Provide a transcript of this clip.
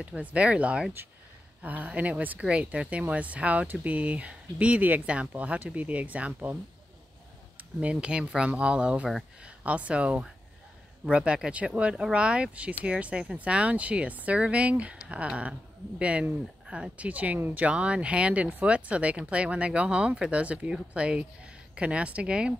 It was very large, and it was great. Their theme was how to be the example, how to be the example. Men came from all over. Also, Rebecca Chitwood arrived. She's here safe and sound. She is serving. Been teaching John hand and foot so they can play it when they go home, for those of you who play canasta games.